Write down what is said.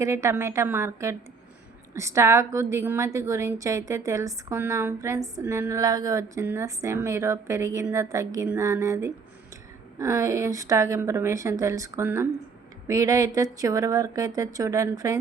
టమాటా market stock దిగుమతి గురించి అయితే తెలుసుకుందాం ఫ్రెండ్స్. నిన్నలాగే వచ్చిందా సేమ్, ఈరోజు పెరిగిందా తగ్గిందా అనేది స్టాక్ ఇన్ఫర్మేషన్ తెలుసుకుందాం. వీడియో అయితే చివరి వరకు అయితే చూడండి ఫ్రెండ్స్.